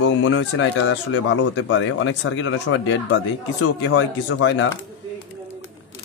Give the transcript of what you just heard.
এবং মনে হচ্ছে না এটা আসলে ভালো হতে পারে। অনেক সার্কিট অনেক সময় ডেড বাদে, কিছু ওকে হয় কিছু হয় না।